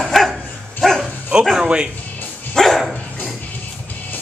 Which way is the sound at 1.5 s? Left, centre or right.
Centre.